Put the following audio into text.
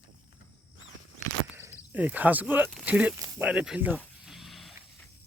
এই ঘাসগুলো ছিঁড়ে বাইরে ফেল দাও।